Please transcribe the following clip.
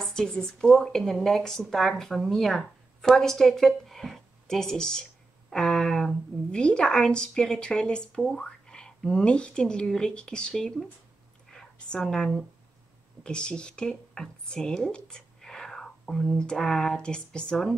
Dieses Buch in den nächsten Tagen von mir vorgestellt wird. Das ist wieder ein spirituelles Buch, nicht in Lyrik geschrieben, sondern Geschichte erzählt. Und das Besondere